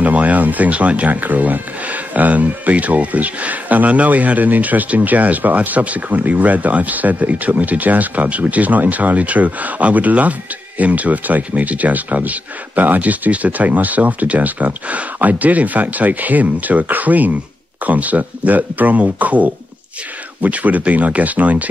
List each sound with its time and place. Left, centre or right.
0.0 s speech: right